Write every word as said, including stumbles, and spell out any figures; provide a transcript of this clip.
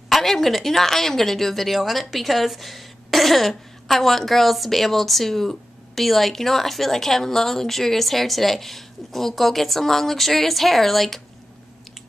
I am gonna, you know, I am gonna do a video on it because I want girls to be able to be like, you know what, I feel like having long, luxurious hair today. Well, go get some long, luxurious hair. Like,